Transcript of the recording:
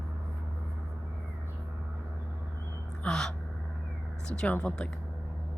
A, straciłam wątek.